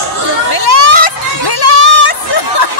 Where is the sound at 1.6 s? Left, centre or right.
Left.